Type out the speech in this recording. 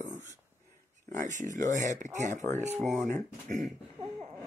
Like she's a little happy camper this morning.